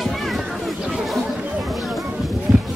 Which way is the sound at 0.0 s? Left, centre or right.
Centre.